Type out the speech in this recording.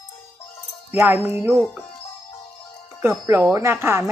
ยายมีลูก เกือบโหลนะคะ